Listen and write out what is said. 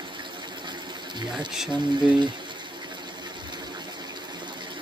یکشنبه.